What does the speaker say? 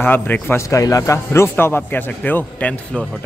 हाँ, ब्रेकफास्ट का इलाका, रूफ टॉप आप कह सकते हो, 10th floor hotel.